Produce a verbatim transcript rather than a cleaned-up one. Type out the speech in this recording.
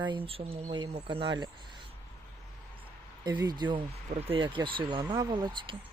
На іншому моєму каналі відео про те, як я шила наволочки.